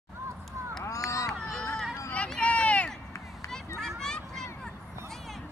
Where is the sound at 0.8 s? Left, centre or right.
Left.